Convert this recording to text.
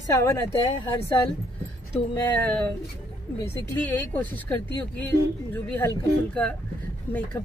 सावन आता है हर साल, तो मैं बेसिकली यही कोशिश करती हूँ कि जो भी हल्का फुल्का मेकअप।